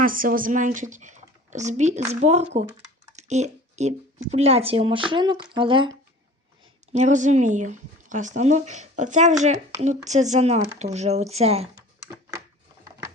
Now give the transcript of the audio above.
Масово зменшить зборку і популяцію машинок, але не розумію. Власне, ну, оце вже, ну, це занадто вже, оце.